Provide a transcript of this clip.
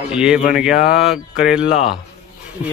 ये बन गया करेला।